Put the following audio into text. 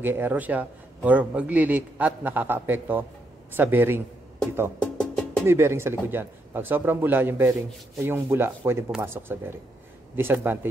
Mag-error siya or magli-leak at nakakaapekto sa bearing dito. May bearing sa likod yan. Pag sobrang bula yung bearing, ay yung bula pwedeng pumasok sa bearing. Disadvantage.